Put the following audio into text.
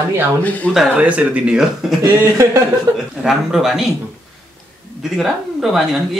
आउने उता हेरेर यसरी दिने हो। राम्रो बानी दिदीको राम्रो बानी भनेको।